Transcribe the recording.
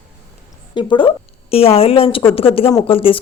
ఇప్పుడు ఈ ఆయిల్లోంచి కొద్ది కొద్దిగా ముక్కలు తీసుకు.